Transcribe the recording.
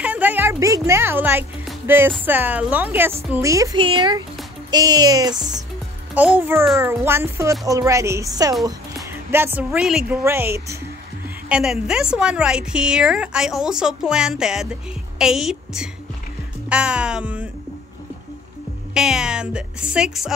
And they are big now. Like this longest leaf here is over 1 foot already. So that's really great. And then this one right here, I also planted 8 and 6